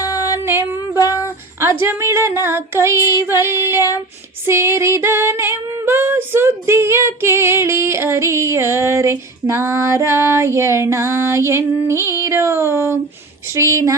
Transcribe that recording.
ಅಜಮಿಳನ ಕೈವಲ್ಯ ಸೇರಿದನೆಂಬ ಸುದ್ದಿಯ ಕೇಳಿ ಅರಿಯರೆ ನಾರಾಯಣ ಎನ್ನೀರೋ. ಶ್ರೀ.